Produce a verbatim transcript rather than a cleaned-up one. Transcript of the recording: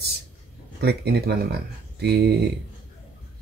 Klik ini teman-teman, di.